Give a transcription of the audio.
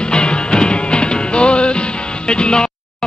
Volt egy nap.